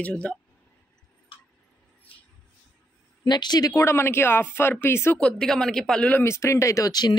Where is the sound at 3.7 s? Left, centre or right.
Left.